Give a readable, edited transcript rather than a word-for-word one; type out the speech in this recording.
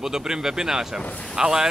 Nebo dobrým webinářem. Ale